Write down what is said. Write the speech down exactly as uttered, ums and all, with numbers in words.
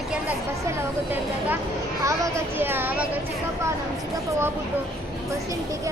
ಕೇಳಿದಾಗ ಬಸ್ಸೆಲ್ಲ ಹೋಗುತ್ತೆ ಅಂದಾಗ ಆವಾಗ ಚಿ ಆವಾಗ ಚಿಕ್ಕಪ್ಪ ನಮ್ಮ ಚಿಕ್ಕಪ್ಪ ಹೋಗ್ಬಿಟ್ಟು ಬಸ್ಸಿನ ಟಿಕೆಟ್.